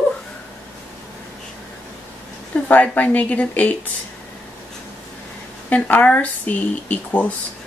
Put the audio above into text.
Divide by negative 8, and RC equals